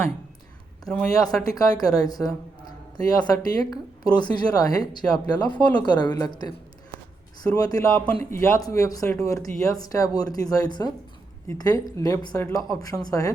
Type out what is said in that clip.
नाही. तर मग यासाठी काय करायचं? तर यासाठी एक प्रोसिजर आहे जी आपल्याला फॉलो करावी लागते. सुरुवातीला आपण याच वेबसाईटवरती, याच टॅबवरती जायचं. इथे लेफ्ट साईडला ऑप्शन्स आहेत.